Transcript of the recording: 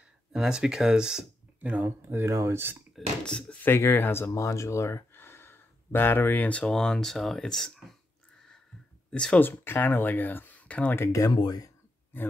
And that's because, you know, as you know, it's thicker, it has a modular battery and so on. So this feels kind of like a Game Boy, you